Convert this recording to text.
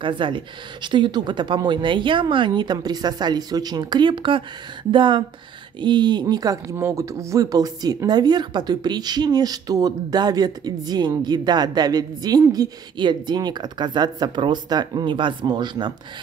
Сказали, что YouTube — это помойная яма, они там присосались очень крепко, да, и никак не могут выползти наверх по той причине, что давят деньги, да, давят деньги, и от денег отказаться просто невозможно.